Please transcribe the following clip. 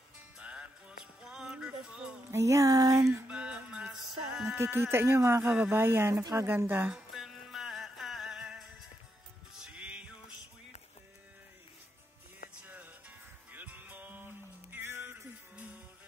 Ayan. Nakikita nyo, mga kababayan, napakaganda.